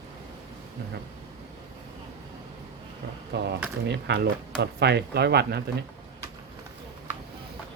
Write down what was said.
นะครับ ก็ต่อตรงนี้ผ่านหลอดไฟ100 วัตต์นะครับตัวนี้